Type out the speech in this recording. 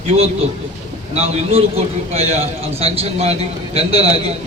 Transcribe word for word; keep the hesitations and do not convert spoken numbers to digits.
ಇವತ್ತು ನಾವು ಇನ್ನೂರು ಕೋಟಿ ರೂಪಾಯಿಯ ಸ್ಯಾಂಕ್ಷನ್ ಮಾಡಿ, ಟೆಂಡರ್ ಆಗಿ.